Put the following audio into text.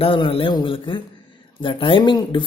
ரெண்டாவது நாளே உங்களுக்கு இந்த டைமிங்.